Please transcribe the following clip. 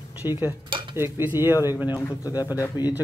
ठीक है। एक पीस ये और एक मैंने होम कुक लगाया, पहले आपको ये।